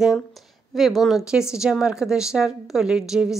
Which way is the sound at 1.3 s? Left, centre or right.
Centre.